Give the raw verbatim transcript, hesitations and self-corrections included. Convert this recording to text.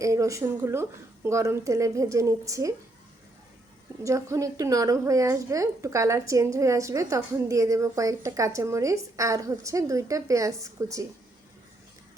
এই রসুনগুলো গরম তেলে ভেজে নিচ্ছি। যখন একটু নরম হয়ে আসবে, একটু কালার চেঞ্জ হয়ে আসবে, তখন দিয়ে দেবো কয়েকটা কাঁচামরিচ আর হচ্ছে দুইটা পেঁয়াজ কুচি।